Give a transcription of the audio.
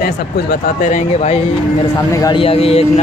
सब कुछ बताते रहेंगे भाई। मेरे सामने गाड़ी आ गई, एक मिनट।